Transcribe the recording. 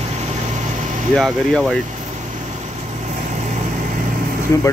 ये आगरिया वाइट, इसमें बड़े।